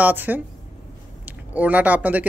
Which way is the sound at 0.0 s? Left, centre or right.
Right.